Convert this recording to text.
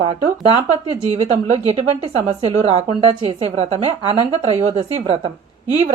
పాటు దాంపత్య జీవితంలో ఎటువంటి సమస్యలు రాకుండా చేసే వ్రతమే అనంగ త్రయోదశి వ్రతం. ఈ